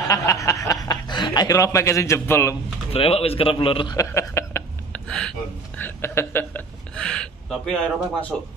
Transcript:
Aeromax sing jebol. Brewok wis kerep, Lur. Tapi Aeromax masuk.